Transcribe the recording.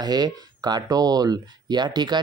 आहे काटोल या ठिकाणी.